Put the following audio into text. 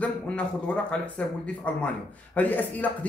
وناخذ أوراق على حساب ولدي في ألمانيا؟ هذه أسئلة قديمة.